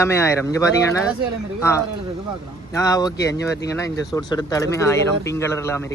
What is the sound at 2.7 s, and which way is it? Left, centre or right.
Speech, centre.